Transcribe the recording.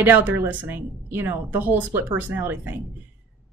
Doubt they're listening. You know, the whole split personality thing.